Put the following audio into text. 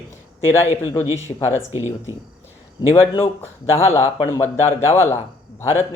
13 April रोजी शिफारस केली होती. निवडणूक 10ला पण मतदार गावाला. भारत.